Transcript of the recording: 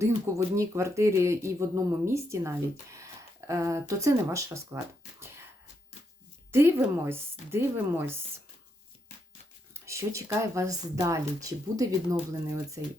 Будинку, в одній квартирі і в одному місті навіть, то це не ваш розклад. Дивимось, дивимось, що чекає вас далі, чи буде відновлений оцей.